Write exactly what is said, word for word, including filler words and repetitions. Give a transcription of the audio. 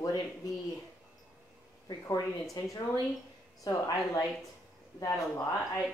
Wouldn't be recording intentionally. So I liked that a lot. I.